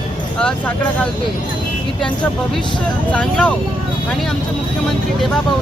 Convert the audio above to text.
साकडं घालते की त्यांचं भविष्य चांगलं हो आणि आमचे मुख्यमंत्री देवाभाऊ.